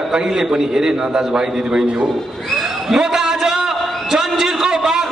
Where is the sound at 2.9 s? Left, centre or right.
Centre.